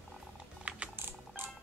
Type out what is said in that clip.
(no speech)